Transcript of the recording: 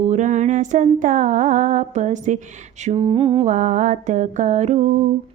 પૂરણ સંતાપશે, શું વાત કરું?